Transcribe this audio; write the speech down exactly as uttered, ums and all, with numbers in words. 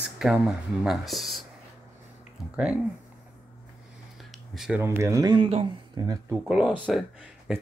Camas más. Ok. Hicieron bien lindo. Tienes tu closet.